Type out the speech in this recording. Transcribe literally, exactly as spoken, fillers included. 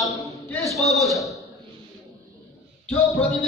पेश भएको छ। त्यो प्रतिवेदन।